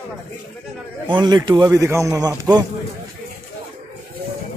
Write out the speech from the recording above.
Only 2 अभी दिखाऊंगा मैं आपको।